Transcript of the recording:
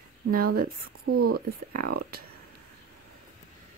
Now that school is out.